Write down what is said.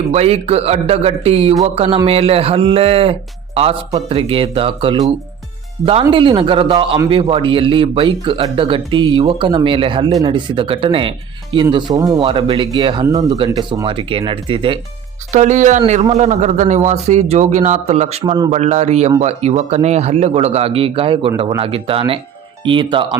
Bike ಅಡ್ಡಗಟ್ಟಿ ಯುವಕನ ಮೇಲೆ ಹಲ್ಲೆ, ಆಸ್ಪತ್ರೆಗೆ ದಾಖಲು. ದಾಂಡೇಲಿ ನಗರದ ಅಂಬೇವಾಡಿಯಲ್ಲಿ ಬೈಕ್ ಅಡ್ಡಗಟ್ಟಿ ಯುವಕನ ಮೇಲೆ ಹಲ್ಲೆ ನಡೆಸಿದ ಘಟನೆ ಇಂದು ಸೋಮವಾರ ಬೆಳಿಗ್ಗೆ 11 ಗಂಟೆ ಸುಮಾರಿಗೆ ನಡೆದಿದೆ. ಸ್ಥಳೀಯ ನಿರ್ಮಲ ನಗರದ ನಿವಾಸಿ ಜೋಗಿನಾಥ್ ಲಕ್ಷ್ಮಣ್ ಬಳ್ಳಾರಿ ಎಂಬ ಯುವಕನೇ ಹಲ್ಲೆಗೊಳಗಾಗಿ ಗಾಯಗೊಂಡವನಾಗಿದ್ದಾನೆ. ಈತ.